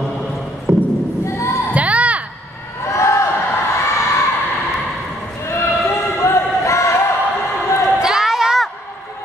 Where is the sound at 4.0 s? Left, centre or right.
Left.